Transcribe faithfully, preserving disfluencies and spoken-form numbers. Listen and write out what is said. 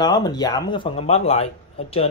Đó, mình giảm cái phần âm bass lại ở trên.